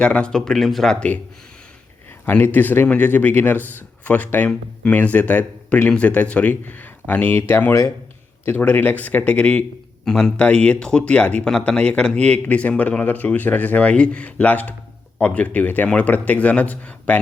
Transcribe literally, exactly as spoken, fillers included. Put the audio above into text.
कारणास्तव प्रिलिम्स राहते. आणि तिसरे म्हणजे जे beginners first time men's देत आहेत, प्रिलिम्स देत आहेत, सॉरी, आणि त्यामुळे ते थोडं रिलॅक्स कॅटेगरी म्हणता येत होती आधी, पण आता नाही आहे, कारण ही एक डिसेंबर दोन हजार चोवीस राज्यसेवा ही लास्ट ऑब्जेक्टिव्ह आहे. त्यामुळे प्रत्येकजणच पॅनिक.